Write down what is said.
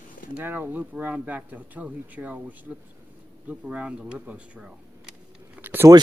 And that'll loop around back to Tohi Trail, which loop around the Lipos Trail. So which